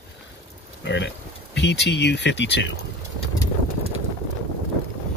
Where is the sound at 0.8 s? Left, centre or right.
Left.